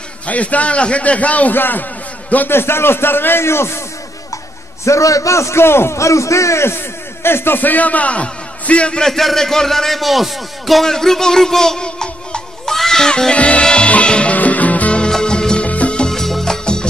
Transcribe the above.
Ahí está la gente de Jauja. ¿Dónde están los tarmeños? Cerro de Pasco, para ustedes. Esto se llama Siempre te recordaremos, con el grupo.